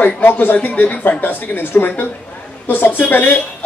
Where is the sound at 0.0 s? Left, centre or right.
Left.